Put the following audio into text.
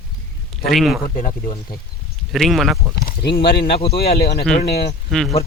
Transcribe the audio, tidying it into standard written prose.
રિંગમાં. ફરતે નાખી દેવાનું થાય. રિંગમાં નાખવાનું. રિંગ મારીને નાખો તોય હાલે અને તળને.